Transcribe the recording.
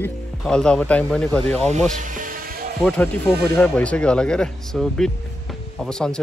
अहिले त अब टाइम पनि कति, अलमोस्ट 4:30, 4:45 भइसक्यो होला के अरे। सो बिट अब सनसेट।